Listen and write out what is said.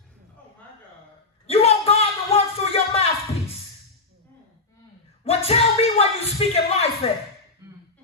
Oh, my God. You want God to work through your mouthpiece. Well, tell me where you speaking life at.